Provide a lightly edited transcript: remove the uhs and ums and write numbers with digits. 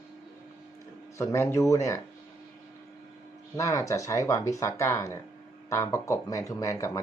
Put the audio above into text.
ส่วนแมนยูเนี่ย น่าจะใช้วานบิสซาก้าเนี่ยตามประกบ man to man กับมา